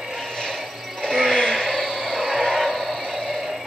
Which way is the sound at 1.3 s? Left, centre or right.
Centre.